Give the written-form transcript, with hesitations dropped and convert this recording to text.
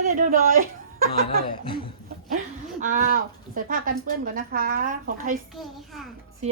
ได้ดูดอย นั่นแหละ อ้าวใส่ผ้ากันเปื้อนก่อนนะคะ ของใคร โอเคค่ะ